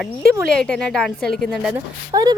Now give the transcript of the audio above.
അടിപൊളിയായിട്ട് തന്നെ ഡാൻസ് കളിക്കുന്നുണ്ടായിരുന്നു. ഒരു.